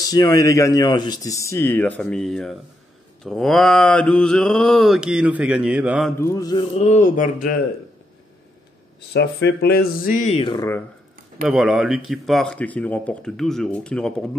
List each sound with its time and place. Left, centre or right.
0.0 s speech: centre
3.3 s mantra: centre
6.1 s speech: centre; by 7.5 s left
9.1 s speech: left; by 10.8 s centre
11.4 s mantra: centre